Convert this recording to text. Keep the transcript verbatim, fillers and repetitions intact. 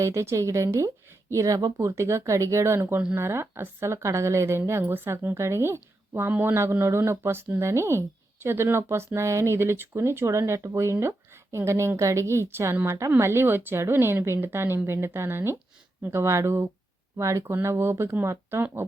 అయితే చేయడండి. ఈ రవ్వ పూర్తిగా కడిగాడు అనుకుంటున్నారా? అస్సలు కడగలేదండి. అంగు సగం కడిగి వామ్మో నాకు నడువు నొప్పి వస్తుందని, చేతులు నొప్పి వస్తున్నాయని ఇదిలిచ్చుకుని చూడండి ఎట్టపోయిండో. ఇంకా నేను కడిగి ఇచ్చాను అనమాట. మళ్ళీ వచ్చాడు, నేను పిండుతాను నేను పిండుతానని. ఇంకా వాడు వాడికి ఉన్న ఓపిక మొత్తం.